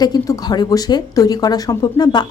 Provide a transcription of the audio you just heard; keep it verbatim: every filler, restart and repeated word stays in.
এটা কিন্তু ঘরে বসে তৈরি করা সম্ভব না বা।